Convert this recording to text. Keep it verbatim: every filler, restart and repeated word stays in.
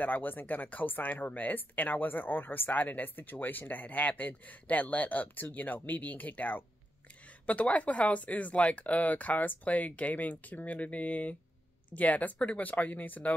That I wasn't gonna co-sign her mess, and I wasn't on her side in that situation that had happened that led up to, you know, me being kicked out. But the Waifu House is like a cosplay gaming community. Yeah, that's pretty much all you need to know.